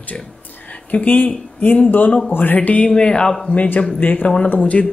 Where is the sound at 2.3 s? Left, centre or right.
Left.